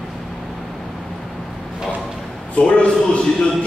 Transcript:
啊，所谓热速度其实就是。